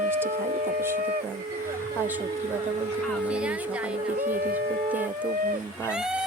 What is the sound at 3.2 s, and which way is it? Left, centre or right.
Speech, centre.